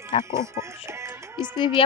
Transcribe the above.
A cor roxa. Escrevi a